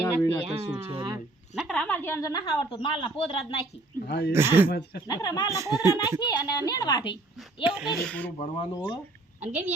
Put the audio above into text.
વિના કશું છે નહીં. નકરા અમાર જીવન જો ના આવડતું તો માલના પોદરા જ નાખી. હા, એ વાત. નકરા માલના પોદરા નાખી અને નેણ વાઢી એવું કરી. પૂરું ભણવાનું હો. અને ગમે.